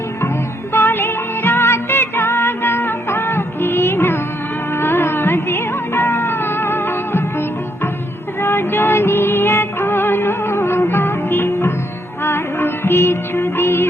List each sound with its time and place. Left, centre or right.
0.7 s music: left